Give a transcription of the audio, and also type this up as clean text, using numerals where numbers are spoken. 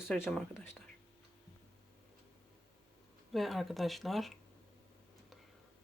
Göstereceğim arkadaşlar. Ve arkadaşlar.